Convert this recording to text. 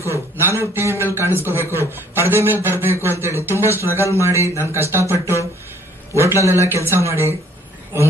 ನಾನು ಟಿವಿ ಮೇಲೆ ಕಾಣಿಸ್ಕೋಬೇಕು, ಪರದೆ ಮೇಲೆ ಬರ್ಬೇಕು ಅಂತೇಳಿ ತುಂಬಾ ಸ್ಟ್ರಗಲ್ ಮಾಡಿ ನಾನು ಕಷ್ಟಪಟ್ಟು ಹೋಟ್ಲಲ್ಲೆಲ್ಲ ಕೆಲಸ ಮಾಡಿ.